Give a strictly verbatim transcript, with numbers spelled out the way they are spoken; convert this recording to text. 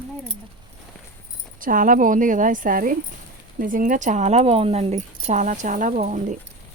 చాలా బాగుంది కదా ఈ శారీ. నిజంగా చాలా బాగుందండి, చాలా చాలా బాగుంది.